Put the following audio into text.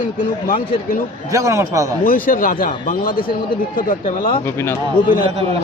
কিনুক, মাংসের কিনুক, যে কোনো মাছ পাওয়া যায়। মহিষের রাজা, বাংলাদেশের মধ্যে বিখ্যাত একটা মেলা গোপীনাথ। গোপীনাথ।